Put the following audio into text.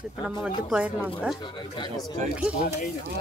இப்போ நம்ம வந்து போயிடலாங்க. ஓகே.